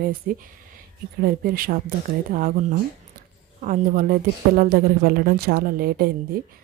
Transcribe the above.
వేసి ఇక్కడ repair shop దగ్గర అయితే ఆగున్నాం. అందువల్ల అయితే పిల్లల దగ్గరికి వెళ్ళడం చాలా లేట్ అయింది.